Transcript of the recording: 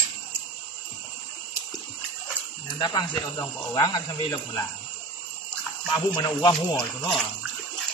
Nanda pang si odong ko uwang, ag sambilog mo lang. Maabo man ang uwang, ho, ito, no?